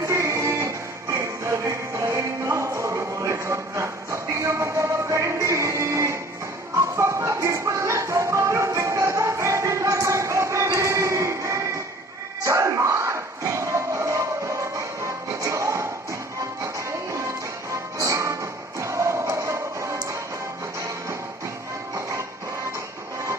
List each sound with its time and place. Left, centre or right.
0.0 s music: right